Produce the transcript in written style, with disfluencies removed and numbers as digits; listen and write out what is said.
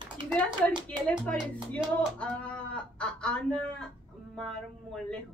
Quisiera saber qué le pareció a Ana Marmolejo.